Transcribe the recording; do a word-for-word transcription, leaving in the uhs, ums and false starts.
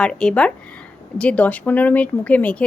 আর এবার যে দশ পনেরো মিনিট মুখে মেখে।